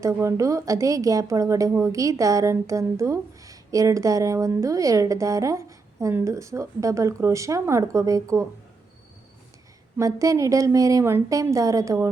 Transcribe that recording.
ತಗೊಂಡು ಅದೇ ಗ್ಯಾಪ್ ಒಳಗಡೆ ಹೋಗಿ ದಾರನ ತಂದು ಎರಡು ದಾರ ಒಂದು, ಎರಡು ದಾರ ಒಂದು, so double crochet ಮಾಡ್ಕೋಬೇಕು. ಮತ್ತು ನಿಡಲ್ ಮೇಲೆ ಒನ್ ಟೈಮ್ ದಾರ ತಗೊಂಡು.